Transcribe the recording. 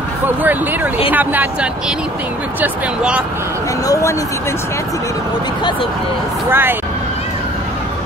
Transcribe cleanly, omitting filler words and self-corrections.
But we're literally have not done anything. We've just been walking. And no one is even chanting anymore because of this. Right.